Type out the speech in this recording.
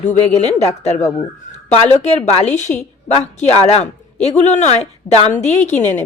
ডুবে গেলেন ডাক্তারবাবু। পালকের বালিশই, বাহ কি আরাম, এগুলো নয় দাম দিয়েই কিনে নেবে।